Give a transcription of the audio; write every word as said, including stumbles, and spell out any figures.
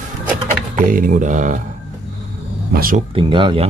Oke, ini udah masuk, tinggal yang